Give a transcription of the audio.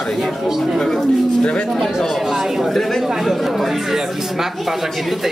Krewetki, o, krewetki to jaki smak, patrz, jakie tutaj.